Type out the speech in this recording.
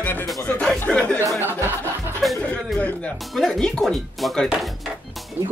が出てこない。そう、タイトルが出てこないんだよ。タイトルが出てこないんだよ。これなんか2個に分かれてるやん。 2個。